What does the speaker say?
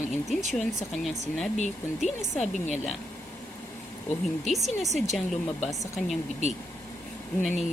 Intensyon sa kanyang sinabi kundi nasabi niya lang o hindi sinasadyang lumabas sa kanyang bibig. Kung.